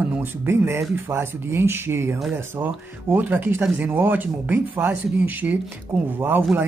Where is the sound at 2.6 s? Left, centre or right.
Right.